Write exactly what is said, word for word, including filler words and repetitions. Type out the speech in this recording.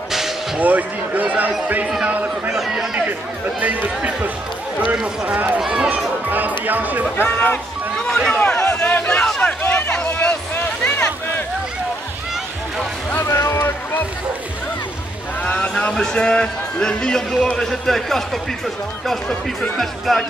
Mooi team, Girls elf, B-finale vanmiddag hier in Wijchen met Leenders Piepers, Beumer, Verhagen, Van Os, Adriaanse, Outs en Ja, namens uh, de Lion Door is het Casper Piepers. Casper Piepers met zijn plaatje.